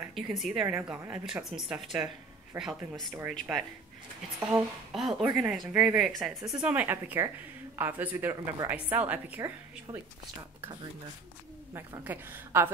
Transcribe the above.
You can see they are now gone. I put out some stuff for helping with storage, but it's all organized. I'm very, very excited. So this is all my Epicure. For those of you that don't remember, I sell Epicure. I should probably stop covering the microphone. Okay. For